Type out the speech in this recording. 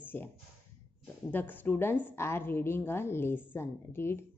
છે. The students are reading a lesson. Read.